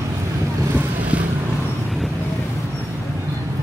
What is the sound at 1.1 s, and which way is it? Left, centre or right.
Vehicle, centre.